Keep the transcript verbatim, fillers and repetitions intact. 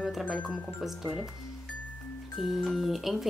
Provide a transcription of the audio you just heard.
Meu trabalho como compositora. E, enfim.